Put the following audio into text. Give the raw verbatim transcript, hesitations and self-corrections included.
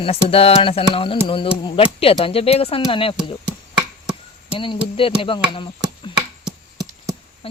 ಸುಧಾರಣ ಸಣ್ಣ ಒಂದು ಒಂದು ಗಟ್ಟಿ ಆತು, ಅಂಚ ಬೇಗ ಸಣ್ಣನೇ ಆಪುಜು. ಏನೊಂಜಿ ಗುದ್ದೇರ್ನೆ ಬಂಗ ನಮಕ್.